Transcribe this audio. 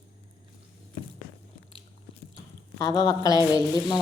അപ്പോൾ മക്കളെ, വല്യമ്മ.